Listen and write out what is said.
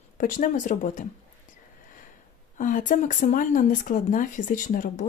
Почнемо з роботи. Це максимально нескладна фізична робота.